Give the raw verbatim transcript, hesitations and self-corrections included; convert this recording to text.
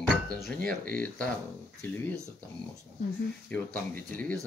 Бортинженер, и там телевизор, там можно. Угу. И вот там, где телевизор,